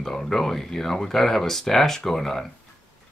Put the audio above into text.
though, don't we? You know, we got to have a stash going on.